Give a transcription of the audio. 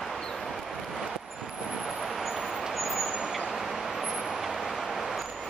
(no speech)